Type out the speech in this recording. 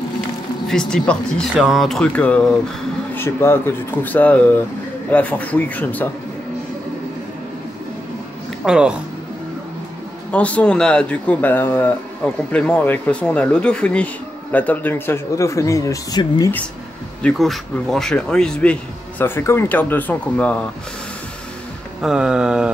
Festi Party, c'est un truc, je sais pas, quand tu trouves ça à la farfouille, quelque chose comme ça. Alors, en son, on a du coup, en complément avec le son, on a l'audiophonies, la table de mixage Audiophonies de Submix. Du coup, je peux brancher en USB. Ça fait comme une carte de son, comme un.